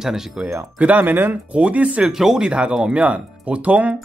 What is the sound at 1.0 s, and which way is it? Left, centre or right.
Speech, right.